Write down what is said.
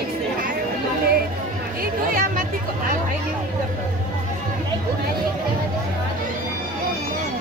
એ.